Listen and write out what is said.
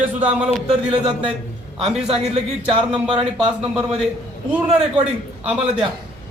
सुद्धा आम्हाला उत्तर दिले जात नाहीत. आम्ही सांगितलं की 4 नंबर आणि 5 नंबरमध्ये पूर्ण रेकॉर्डिंग आम्हाला द्या.